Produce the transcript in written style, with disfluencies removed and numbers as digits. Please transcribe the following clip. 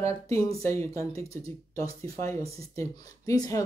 Other things that you can take to detoxify your system. This helps.